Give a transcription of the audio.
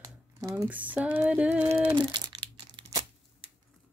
I'm excited.